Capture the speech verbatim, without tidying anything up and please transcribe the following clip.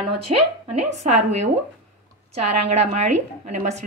છે અને સારું એવું ચાર આંગળા માળી અને મસળી.